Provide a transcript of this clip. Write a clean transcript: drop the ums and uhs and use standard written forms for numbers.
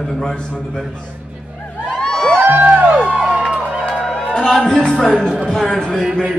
Rice on the bass. And I'm his friend, apparently, maybe.